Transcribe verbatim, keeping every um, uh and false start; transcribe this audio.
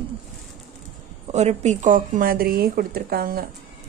ஒரு பீகாக் மாதிரியே கொடுத்துருக்காங்க.